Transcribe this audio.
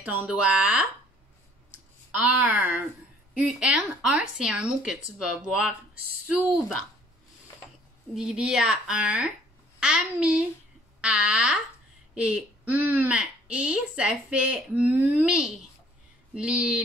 Ton doigt. Un. UN, un, c'est un mot que tu vas voir souvent. Il y a un ami, A et M, I, ça fait mi.